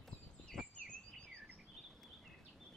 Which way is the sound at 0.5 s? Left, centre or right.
Right.